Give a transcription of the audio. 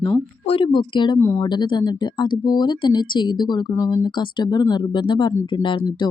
ഒരു ബൊക്കയുടെ മോഡൽ തന്നിട്ട് അതുപോലെ തന്നെ ചെയ്തു കൊടുക്കണമെന്ന് കസ്റ്റമർ നിർബന്ധം പറഞ്ഞിട്ടുണ്ടായിരുന്നു കേട്ടോ.